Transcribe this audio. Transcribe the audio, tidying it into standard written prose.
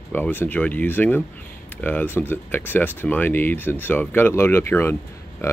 I've always enjoyed using them. This one's excess to my needs, and so I've got it loaded up here on